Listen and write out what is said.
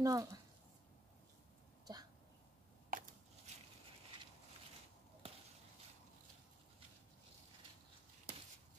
น้อง จ้ะ